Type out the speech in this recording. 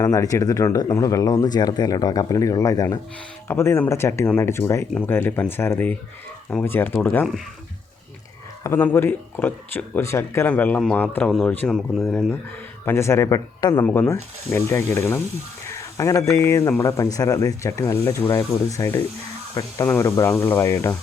ഞാനൊന്ന് അടിച്ചെടുത്തിട്ടുണ്ട്. നമ്മൾ വെള്ളമൊന്നും ചേർത്തല്ല കേട്ടോ, ആ കപ്പലണ്ടിയിലുള്ള ഇതാണ്. അപ്പോൾ ദേ നമ്മുടെ ചട്ടി നന്നായിട്ട് ചൂടായി. നമുക്കതിൽ പഞ്ചസാര ദേ നമുക്ക് ചേർത്ത് കൊടുക്കാം. അപ്പോൾ നമുക്കൊരു കുറച്ച് ഒരു ശകലം വെള്ളം മാത്രം ഒന്ന് ഒഴിച്ച് നമുക്കൊന്ന് ഇതിനൊന്ന് പഞ്ചസാരയെ പെട്ടെന്ന് നമുക്കൊന്ന് മെൽറ്റാക്കി എടുക്കണം. അങ്ങനെ ദേ നമ്മുടെ പഞ്ചസാര ദേ ചട്ടി നല്ല ചൂടായപ്പോൾ ഒരു സൈഡ് പെട്ടെന്ന് ഒരു ബ്രൗൺ കളറായി കേട്ടോ.